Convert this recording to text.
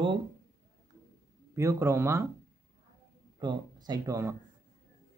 Pheochromocytoma.